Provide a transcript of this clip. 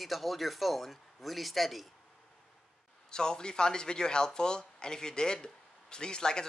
Need to hold your phone really steady. So hopefully you found this video helpful, and if you did, please like and